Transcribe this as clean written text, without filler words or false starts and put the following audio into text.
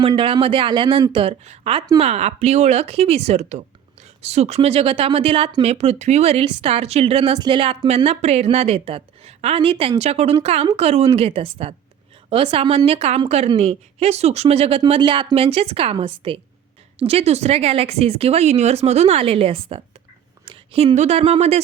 मंडळामध्ये आल्यानंतर आत्मा आपली ओळख ही विसरतो. सूक्ष्म जगतामधील आत्मे पृथ्वीवरील स्टार चिल्ड्रन असलेल्या आत्म्यांना प्रेरणा देतात आणि त्यांच्याकडून काम करवून घेत असतात. असामान्य काम करणे हे सूक्ष्म जगतमधल्या आत्म्यांचेच काम असते, जे दुसऱ्या गॅलॅक्सीज किंवा युनिव्हर्समधून आलेले असतात. हिंदू धर्मामध्ये.